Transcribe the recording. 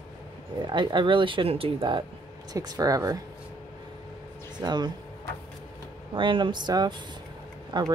I really shouldn't do that. It takes forever. Some random stuff. A